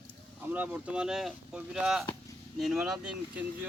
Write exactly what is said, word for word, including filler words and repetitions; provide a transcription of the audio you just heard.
আমরা বর্তমানে কবিরা নির্মাণাধীন কেন্দ্রীয়।